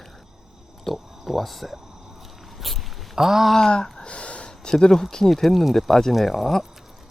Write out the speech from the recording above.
또 왔어요. 아, 제대로 후킹이 됐는데 빠지네요.